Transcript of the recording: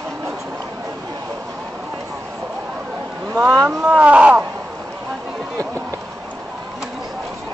Mama!